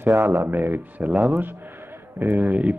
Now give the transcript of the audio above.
Σε άλλα μέρη της Ελλάδος.